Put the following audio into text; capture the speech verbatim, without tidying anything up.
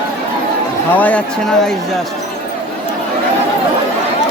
ভাবা যাচ্ছে না গাইস জাস্ট।